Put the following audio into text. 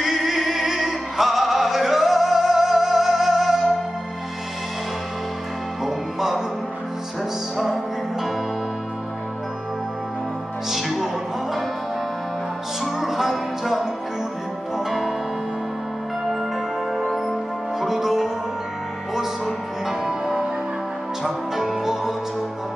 위하여 목마른 세상이여 시원한 술 한 잔 그립다. 흐르던 오솔길 자꾸 멀어져가.